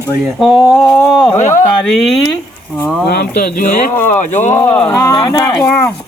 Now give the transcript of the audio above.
પડ્યા. ઓહો તારી. આમ તો જો. જો. આમ તાકો આમ.